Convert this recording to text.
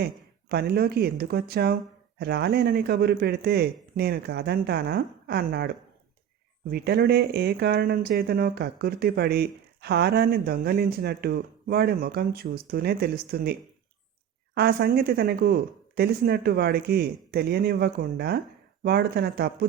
పనిలోకి ఎందుకొచ్చావు? రాలేనని కబురు పెడితే నేను కాదంటానా అన్నాడు. విఠలుడే ఏ కారణం చేతనో కక్కుర్తిపడి హారాన్ని దొంగలించినట్టు వాడి ముఖం చూస్తూనే తెలుస్తుంది. ఆ సంగతి తనకు తెలిసినట్టు వాడికి తెలియనివ్వకుండా వాడు తన తప్పు